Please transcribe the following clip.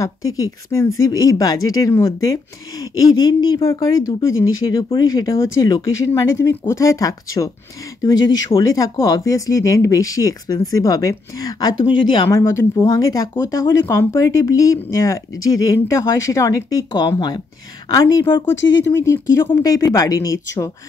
সব থেকে এক্সপেন্সিভ এই বাজেটের মধ্যে। এই রেন্ট নির্ভর করে দুটো জিনিসের উপরে, সেটা হচ্ছে লোকেশন, মানে তুমি কোথায় থাকছো। তুমি যদি শোলে থাকো অবভিয়াসলি রেন্ট বেশি এক্সপেন্সিভ হবে, আর তুমি যদি আমার মতন পোহাংয়ে থাকো তাহলে কম্পারেটিভলি যে রেন্টটা হয় সেটা অনেকটাই কম হয়। আর নির্ভর করছে যে তুমি কীরকম টাইপের বাড়ি নিচ্ছ।